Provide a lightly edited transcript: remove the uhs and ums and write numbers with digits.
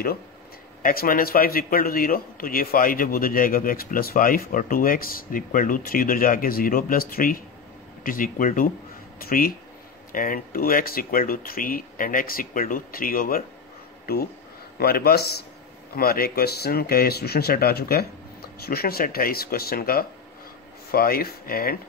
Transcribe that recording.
X minus 5 equal to 0, तो ये 5 जब उधर जाएगा तो x plus 5 और 2x equal to 3 उधर जाके 0 plus 3 it is equal to 3 and 2x equal to 3 and x equal to 3 over 2। हमारे पास हमारे क्वेश्चन का सोल्यूशन सेट आ चुका है। सोल्यूशन सेट है इस क्वेश्चन का 5 एंड।